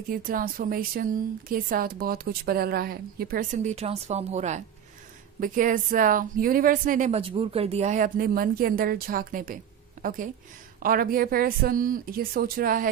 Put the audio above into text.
की ट्रांसफॉर्मेशन के साथ बहुत कुछ बदल रहा है। ये पर्सन भी ट्रांसफॉर्म हो रहा है because universe ने इन्हें मजबूर कर दिया है अपने मन के अंदर झांकने पे। ओके, और अब ये पर्सन ये सोच रहा है।